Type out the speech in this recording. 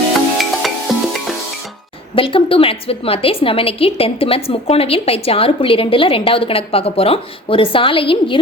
Welcome to maths with Mathesh. நம்ம இன்னைக்கு 10th maths முக்கோணவியல் பயிற்சி 6.2 ரெண்டாவது கணக்கு பார்க்க போகிறோம். ஒரு சாலையின் இரு